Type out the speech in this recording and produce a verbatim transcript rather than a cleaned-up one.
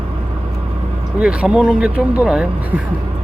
이게 감아놓은 게 좀 더 나아요.